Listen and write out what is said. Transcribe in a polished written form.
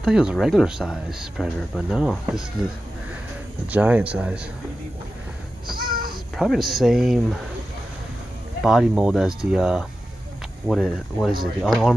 I thought he was a regular size Predator, but no, this is the giant size. It's probably the same body mold as the what is it? The